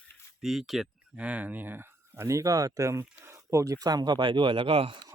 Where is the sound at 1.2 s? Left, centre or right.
Right.